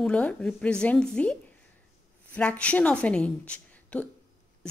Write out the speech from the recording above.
Ruler represents the fraction of an inch. तो